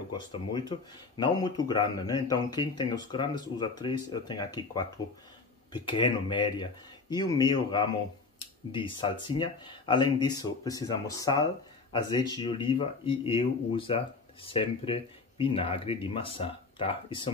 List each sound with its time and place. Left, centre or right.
0.1 s speech: centre